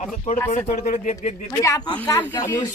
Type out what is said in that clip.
असं थोडे थोडे थोडे थोडे देत देत देत म्हणजे आपण काम किती.